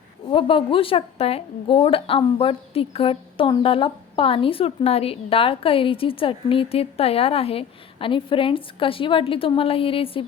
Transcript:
व बघू शकताय, गोड, आंबट, तिखट, तोंडाला पाणी सुटणारी डाळ कैरीची चटणी इथे तयार आहे. आणि फ्रेंड्स, कशी वाटली तुम्हाला ही रेसिपी?